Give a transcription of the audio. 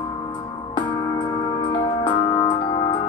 (no speech)